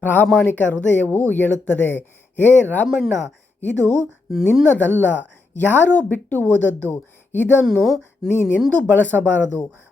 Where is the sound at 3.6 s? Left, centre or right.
Left.